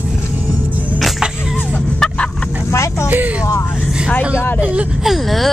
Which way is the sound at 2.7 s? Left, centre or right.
Left.